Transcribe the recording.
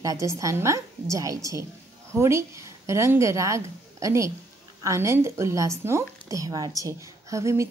રાજસ્થાનમાં જાય છે. હોળી રંગ, રાગ અને આનંદ ઉલ્લાસનો તહેવાર છે. હવે.